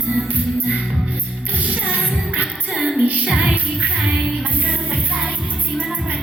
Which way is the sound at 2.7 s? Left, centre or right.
Centre.